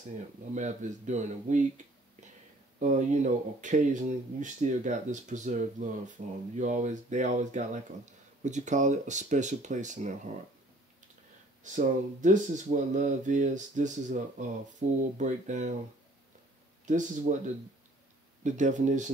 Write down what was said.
See them. No matter if it's during the week, you know, occasionally, you still got this preserved love for them. They always got like a, what you call it, a special place in their heart. So this is what love is. This is a full breakdown. This is what the definition.